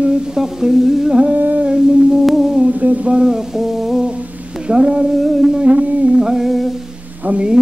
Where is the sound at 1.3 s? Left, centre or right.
Right.